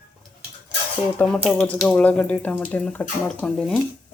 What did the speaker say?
So tomato ಗೊಜ್ಜಿಗೆ ಉಳ್ಳಾಗಡ್ಡಿ, ಟೊಮೆಟೊನ cut ಮಾಡ್ಕೊಂಡೀನಿ.